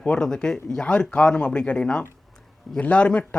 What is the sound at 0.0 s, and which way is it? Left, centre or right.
Speech, centre.